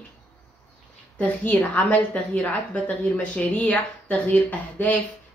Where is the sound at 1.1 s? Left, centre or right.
Centre.